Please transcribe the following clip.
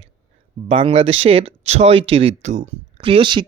বাংলাদেশের ছয়টি ঋতু। প্রিয়।